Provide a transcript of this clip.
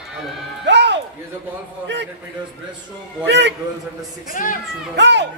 Go! Here's a call for 100 meters breaststroke, boys and girls under 16. Go!